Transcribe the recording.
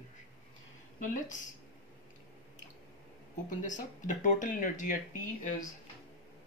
Now let's open this up. The total energy at P is